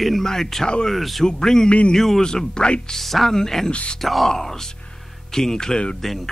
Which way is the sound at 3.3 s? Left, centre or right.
Centre.